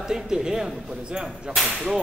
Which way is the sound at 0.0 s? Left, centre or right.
Centre.